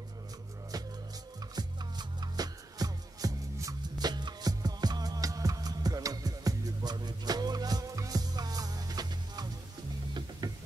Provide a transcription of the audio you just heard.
Cannot escape on the track.